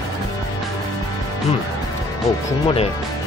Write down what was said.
오, 국물에.